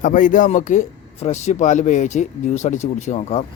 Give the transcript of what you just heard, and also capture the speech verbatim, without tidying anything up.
അപ്പോൾ ഇത് നമുക്ക് ഫ്രഷ് പാൽ ഉപയോഗിച്ച് ജ്യൂസ് അടിച്ച് കുടിച്ച് നോക്കാം.